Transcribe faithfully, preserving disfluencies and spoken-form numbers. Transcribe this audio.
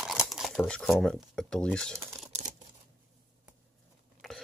First chrome at, at the least.